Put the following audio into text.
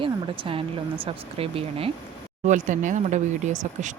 നമ്മുടെ ചാനലൊന്ന് സബ്സ്ക്രൈബ് ചെയ്യണേ. അതുപോലെ തന്നെ നമ്മുടെ വീഡിയോസൊക്കെ.